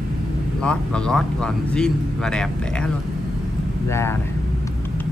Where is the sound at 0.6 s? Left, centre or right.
Centre.